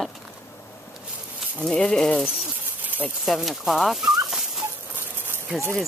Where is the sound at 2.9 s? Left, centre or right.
Right.